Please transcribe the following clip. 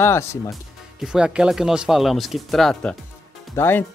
Máxima, que foi aquela que nós falamos, que trata da